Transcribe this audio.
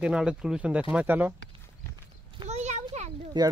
କେନ୍ ଆଡ଼େ ତୁଲୁଛନ୍ ଦେଖମା ଚାଲ। ଇଆଡ଼େ।